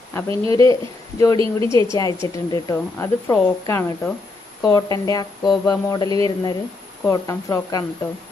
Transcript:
അപ്പോൾ ഇനിയൊരു ജോഡിയും കൂടി ചേച്ചി അയച്ചിട്ടുണ്ട് കേട്ടോ. അത് ഫ്രോക്കാണ് കേട്ടോ. കോട്ടന്റെ ഹക്കോബ മോഡൽ വരുന്നൊരു കോട്ടൺ ഫ്രോക്കാണ് കേട്ടോ.